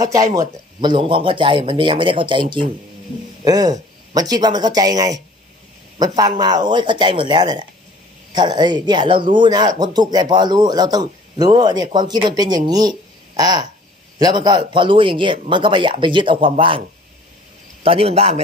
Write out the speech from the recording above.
เข้าใจหมด มันหลงความเข้าใจ มันยังไม่ได้เข้าใจจริงๆ เออ มันคิดว่ามันเข้าใจไง มันฟังมาโอ๊ยเข้าใจหมดแล้วนั่นแหละ ถ้าเอ้ยเนี่ยเรารู้นะพ้นทุกข์แต่พอรู้เราต้องรู้เนี่ยความคิดมันเป็นอย่างนี้ แล้วมันก็พอรู้อย่างนี้มันก็ไปยึดเอาความว่าง ตอนนี้มันว่างไหม